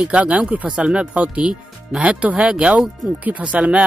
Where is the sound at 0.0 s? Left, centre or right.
Centre.